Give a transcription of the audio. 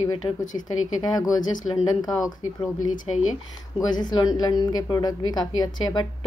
Activator कुछ इस तरीके का है। गोर्जियस लंदन का oxy pro bleach है ये। गोर्जियस लंदन के प्रोडक्ट भी काफ़ी अच्छे हैं, बट।